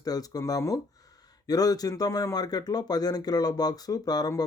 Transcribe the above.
తెలుసుకుందాము. ఈరోజు చింతామణి మార్కెట్లో 15 కిలోల బాక్సు ప్రారంభ.